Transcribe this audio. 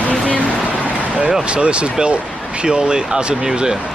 Museum. There you go. So this is built purely as a museum.